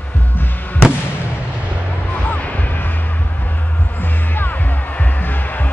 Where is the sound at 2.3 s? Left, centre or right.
Left.